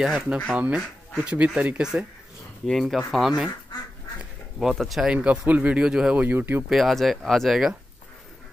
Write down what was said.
है अपने फार्म में कुछ भी तरीके से। ये इनका फार्म है, बहुत अच्छा है। इनका फुल वीडियो जो है वो यूट्यूब पे आ जाएगा।